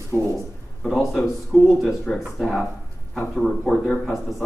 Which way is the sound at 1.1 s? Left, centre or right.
Centre.